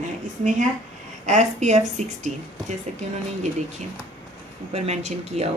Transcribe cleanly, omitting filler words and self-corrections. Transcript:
इसमें है SPF 16, जैसा कि उन्होंने ये देखिए ऊपर मेंशन किया।